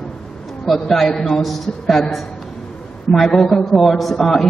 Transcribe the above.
Got diagnosed that my vocal cords are